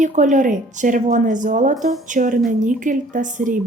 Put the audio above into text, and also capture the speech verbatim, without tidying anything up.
Кольори: червоне золото, чорне нікель та срібло.